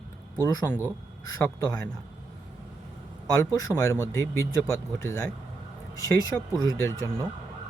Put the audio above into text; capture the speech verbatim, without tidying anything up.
পুরুষঙ্গ শক্ত হয় না, অল্প সময়ের মধ্যেই বীর্যপাত ঘটে যায়, সেই সব পুরুষদের জন্য।